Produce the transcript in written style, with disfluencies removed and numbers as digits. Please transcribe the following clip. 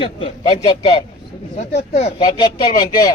75. 77. 77 म्हणते.